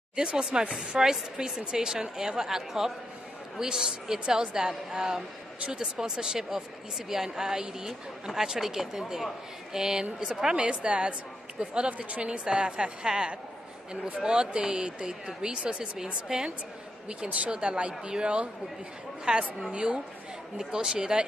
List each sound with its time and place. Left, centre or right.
0.1 s speech: right
10.5 s a woman's voice: right